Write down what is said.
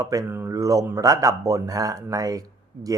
เป็นลมระดับบนฮะในเย็น